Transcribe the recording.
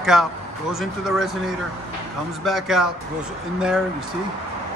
Out, goes into the resonator, comes back out, goes in there, you see?